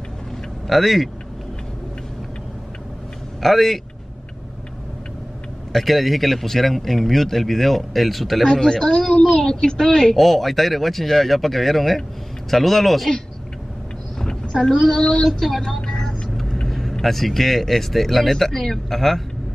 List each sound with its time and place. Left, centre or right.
0.7 s a man's voice: centre
3.4 s a man's voice: centre
5.7 s a man's voice: centre
8.5 s speech: centre
10.1 s a man's voice: centre
14.4 s child singing: left
15.8 s vehicle: left
16.6 s vehicle: centre
17.0 s speech: centre